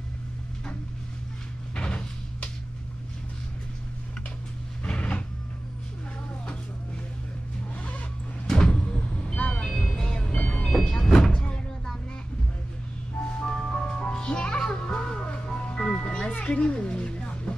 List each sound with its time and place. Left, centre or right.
1.8 s door: left
4.8 s a sound: left
8.5 s vehicle: left
10.4 s vehicle: left
11.0 s vehicle: centre
13.4 s music: left